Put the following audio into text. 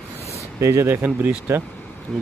এই যে দেখেন ব্রিজটা।